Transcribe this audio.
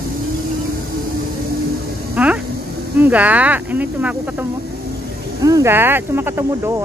Hah? Enggak, ini cuma aku ketemu. Enggak, cuma ketemu doang.